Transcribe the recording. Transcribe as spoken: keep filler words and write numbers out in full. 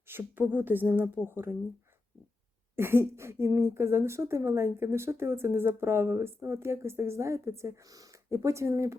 Щоб побути з ним на похороні. І мені казав: "Ну що ти, маленька, ну що ти оце не заправилась?" Ну от якось так, знаєте, це. І потім він мені.